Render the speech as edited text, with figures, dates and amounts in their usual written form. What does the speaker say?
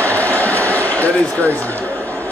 That is crazy.